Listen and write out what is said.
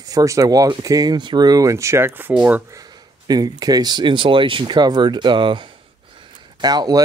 First I came through and checked for, in case insulation covered outlet.